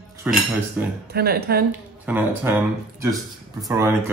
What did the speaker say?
It's really tasty. 10 out of 10? 10 out of 10. Just before I go.